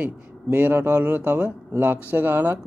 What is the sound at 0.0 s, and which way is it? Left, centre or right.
Speech, right.